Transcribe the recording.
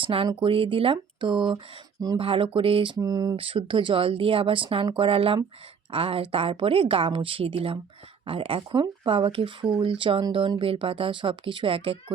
স্নান করিয়ে দিলাম। তো ভালো করে শুদ্ধ জল দিয়ে আবার স্নান করালাম, আর তারপরে গা মুছিয়ে দিলাম। আর এখন বাবাকে ফুল, চন্দন, বেলপাতা সব কিছু এক এক করে।